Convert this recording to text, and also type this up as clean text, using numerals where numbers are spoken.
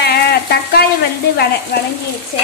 தக்காளி வந்து வணங்கிடுச்சு.